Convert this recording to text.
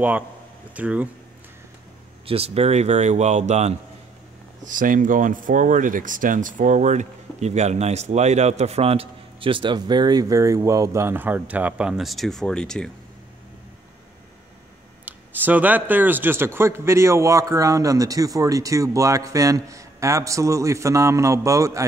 Walk through. Just very, very well done. Same going forward, it extends forward. You've got a nice light out the front. Just a very, very well done hardtop on this 242. So that there is just a quick video walk around on the 242 Blackfin. Absolutely phenomenal boat. I